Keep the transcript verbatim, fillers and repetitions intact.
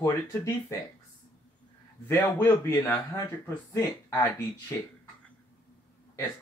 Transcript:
To D F A C S. There will be an one hundred percent I D check.